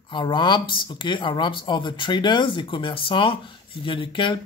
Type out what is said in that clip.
Arabs, ok, Arabs are the traders, les commerçants. Il vient de quel